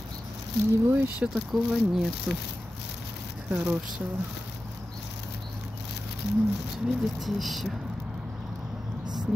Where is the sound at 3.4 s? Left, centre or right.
Centre.